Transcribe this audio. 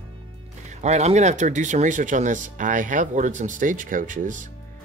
All right, I'm gonna have to do some research on this. I have ordered some stagecoaches.